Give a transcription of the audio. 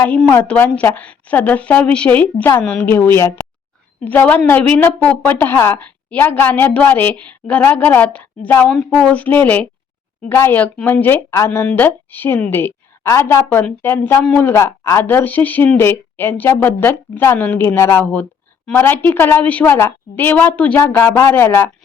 काही महत्त्वाच्या सदस्याविषयी जाणून घेऊयात. जेव्हा नवीन पोपट हा या गाण्याद्वारे घराघरात जाऊन पोहोचलेले गायक म्हणजे आनंद शिंदे. आज आपण त्यांचा मुलगा आदर्श शिंदे यांच्याबद्दल जाणून घेणार आहोत. मराठी कलाविश्वाला देवा तुझ्या गाभाऱ्याला.